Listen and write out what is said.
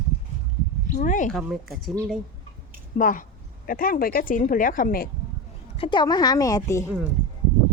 เฮ้ย เขาไม่กระสินได้ บ่กระทั่งไปกระสินพู้นแหล้วค่ะแม่เขาเจ้ามาหาแม่ติ อืม